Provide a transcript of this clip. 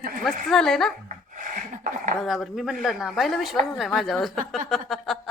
मस्त झालंय ना? बघा बरं, मी म्हणलं ना, बाईला विश्वासच नाही माझ्यावर.